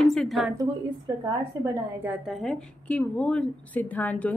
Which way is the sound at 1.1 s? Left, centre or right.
Centre.